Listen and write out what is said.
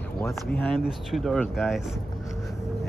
What's behind these two doors, guys?